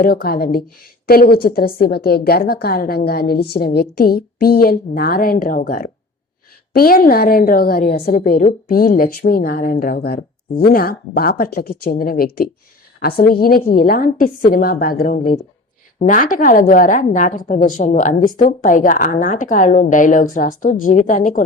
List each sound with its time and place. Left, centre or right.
0.0 s a woman's voice: left